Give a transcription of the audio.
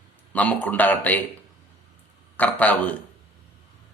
നമുക്കുണ്ടാകട്ടെ. കർത്താവ്.